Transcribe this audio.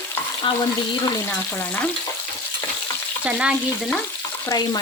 ಆ ಒಂದು ಈರುಳ್ಳಿನ ಹಾಕೊಳ್ಳೋಣ. ಚೆನ್ನಾಗಿ ಇದನ್ನು ಫ್ರೈ.